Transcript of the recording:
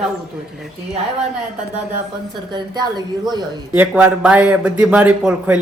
આવું હતું એટલે તે આવ્યા ને તાર દાદા પંચર કરીને ત્યાં લગી રોયો ઈ. એકવાર બાએ બધી મારી પોલ ખોલી.